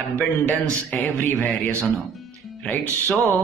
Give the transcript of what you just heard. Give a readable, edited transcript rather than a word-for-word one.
Abundance everywhere, yes or no? Right? So,